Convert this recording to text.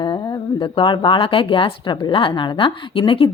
இந்த வாழைக்காய் கேஸ் ட்ரபிளில், அதனால தான் இன்றைக்கி.